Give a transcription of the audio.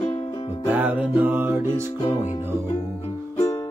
About an artist growing old.